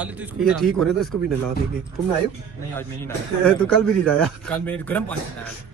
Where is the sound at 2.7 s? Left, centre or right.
Centre.